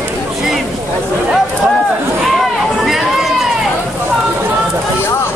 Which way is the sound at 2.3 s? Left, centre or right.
Centre.